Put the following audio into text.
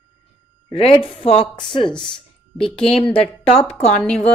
Red foxes became the top carnivore.